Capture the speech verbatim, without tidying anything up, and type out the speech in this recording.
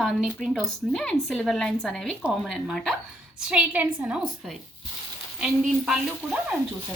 Bandhani print వస్తుంది. And silver lines అనేవి common అనమాట. స్ట్రైట్ లైన్స్ అనేవి వస్తాయి. అండ్ దీని పళ్ళు కూడా మనం చూసాం.